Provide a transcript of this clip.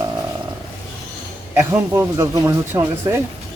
এখন পর্যন্ত যতটুকু মনে হচ্ছে আমার কাছে।